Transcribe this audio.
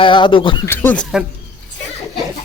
आधो करून ठेवून.